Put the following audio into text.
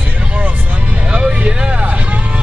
See you tomorrow, son. Oh yeah.